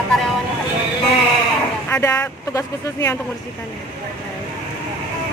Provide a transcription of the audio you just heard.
Karyawannya sendiri. Ada tugas khususnya untuk membersihkannya.